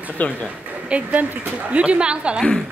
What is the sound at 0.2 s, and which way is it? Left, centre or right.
Speech, left.